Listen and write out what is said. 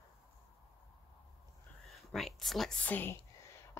Right, let's see.